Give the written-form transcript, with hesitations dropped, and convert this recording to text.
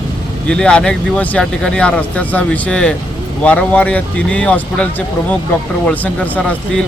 गेले अनेक दिवस या ठिकाणी हा रस्त्याचा विषय वारंवार या तिन्ही हॉस्पिटलचे प्रमुख डॉक्टर वळसंकर सर असतील.